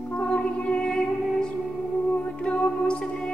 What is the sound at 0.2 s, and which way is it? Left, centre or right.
Music, left.